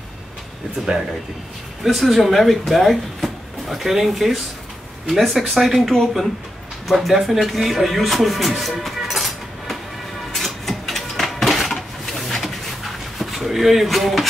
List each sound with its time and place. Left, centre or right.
1.8 s speech: centre
10.3 s printer: centre
11.3 s bird: centre